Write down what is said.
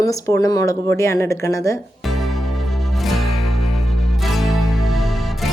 3 spoon മുളക് പൊടിയാണ് എടുക്കുന്നത്.